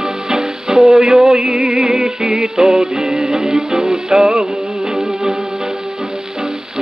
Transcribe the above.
今宵一人歌う。